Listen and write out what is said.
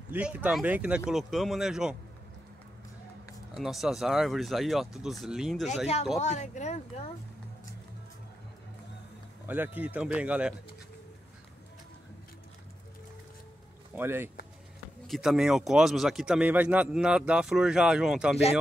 Lique também que nós colocamos, né, João? As nossas árvores aí, ó, todas lindas aí, top. Amora grandão. Olha aqui também, galera. Olha aí. Aqui também é o Cosmos, aqui também vai dar flor já, João, também,